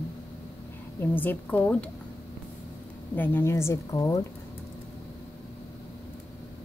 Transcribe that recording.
Yung zip code. Then, yan yung zip code.